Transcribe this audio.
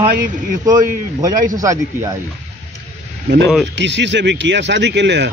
हाँ, इसको भौजाई से शादी किया है। मैंने किसी से भी किया शादी के लिए?